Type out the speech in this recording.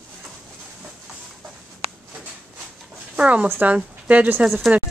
We're almost done. Dad just has to finish.